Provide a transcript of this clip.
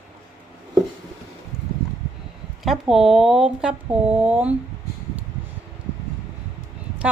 ครับผม ครับผม